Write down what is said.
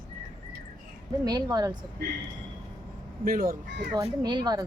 வந்து மேல்வாரல் சொல். மேல்வாரல். இப்போ வந்து மேல்வாரல்.